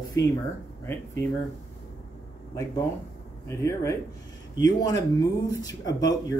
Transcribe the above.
Femur, right? Femur, leg bone, right here, right? You want to move about your